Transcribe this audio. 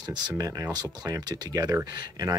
Cement, and I also clamped it together, and I